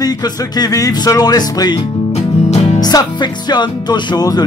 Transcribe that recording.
Dit que ceux qui vivent selon l'esprit s'affectionnent aux choses de